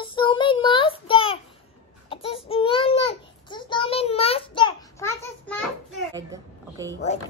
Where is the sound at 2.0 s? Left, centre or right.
Centre.